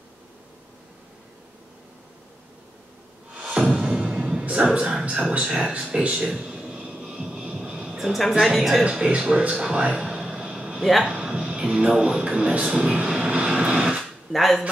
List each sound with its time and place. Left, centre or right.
3.8 s music: right
5.0 s speech: right
6.3 s a sound: centre
7.0 s music: centre
7.5 s a sound: centre
8.2 s a woman's voice: centre
8.8 s speech: right
10.8 s speech: centre
11.1 s a man's voice: right
13.3 s vehicle: right
14.3 s a woman's voice: centre